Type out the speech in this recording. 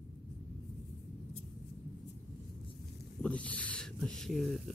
ここです。